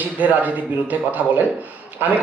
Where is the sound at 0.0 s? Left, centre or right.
Right.